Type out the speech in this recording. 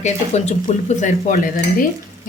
అయితే కొంచెం పులుపు సరిపోలేదండి.